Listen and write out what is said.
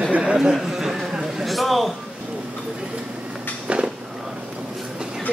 So.